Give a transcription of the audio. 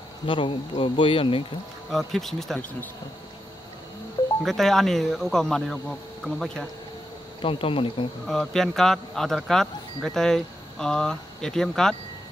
Norok bo year ni wngkha? Fifth semester. Fifth semester. Hwnkhe tei ani oko manwi rok bo kwma baikha. Tom tom manwi kwma kha? PAN card, Aadhaar card, hwnkhe tei ATM card.